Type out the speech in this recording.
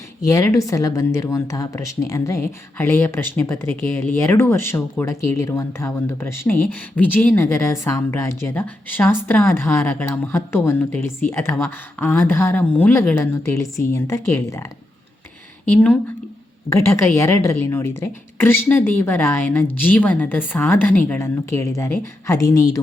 ಎರಡು ಸಲ ಬಂದಿರುವಂತಹ ಪ್ರಶ್ನೆ, ಅಂದರೆ ಹಳೆಯ ಪ್ರಶ್ನೆ ಪತ್ರಿಕೆಯಲ್ಲಿ 2 ವರ್ಷವೂ ಕೂಡ ಕೇಳಿರುವಂತಹ ಒಂದು ಪ್ರಶ್ನೆ, ವಿಜಯನಗರ ಸಾಮ್ರಾಜ್ಯದ ಶಾಸ್ತ್ರಾಧಾರಗಳ ಮಹತ್ವವನ್ನು ತಿಳಿಸಿ ಅಥವಾ ಆಧಾರ ಮೂಲಗಳನ್ನು ತಿಳಿಸಿ ಅಂತ ಕೇಳಿದ್ದಾರೆ. ಇನ್ನು ಘಟಕ 2ರಲ್ಲಿ ನೋಡಿದರೆ ಕೃಷ್ಣದೇವರಾಯನ ಜೀವನದ ಸಾಧನೆಗಳನ್ನು ಕೇಳಿದ್ದಾರೆ. 15.